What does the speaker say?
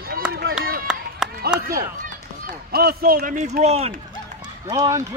Everybody right here. Hustle. Hustle, that means run. Run.